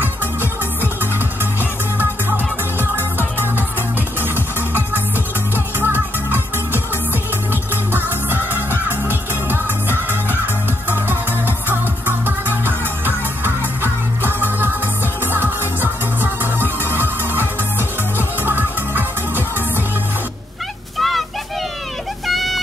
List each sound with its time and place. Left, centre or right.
0.0 s music: right
4.2 s music: right
8.5 s music: right
21.0 s a sound: centre